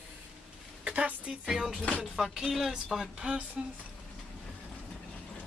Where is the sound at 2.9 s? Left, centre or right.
Centre.